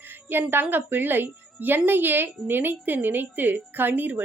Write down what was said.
என் தங்க பிள்ளை என்னையே நினைத்து நினைத்து கண்ணீர்.